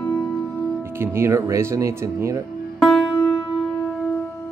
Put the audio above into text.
You can hear it resonating, hear it?